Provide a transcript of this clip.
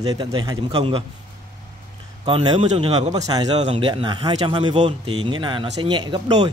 Dây tận dây 2.0 cơ. Còn nếu mà trong trường hợp các bác xài do dòng điện là 220V thì nghĩa là nó sẽ nhẹ gấp đôi.